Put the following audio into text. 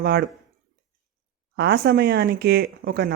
వాడు. ఆ సమయానికే ఒక.